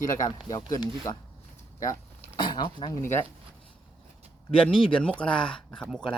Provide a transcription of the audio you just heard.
ที่ละกัน เดี๋ยวเกริ่นที่ก่อน ก็ เอานั่งอยู่นี่ก็ได้ เดือนนี้เดือนมกรานะครับมกรา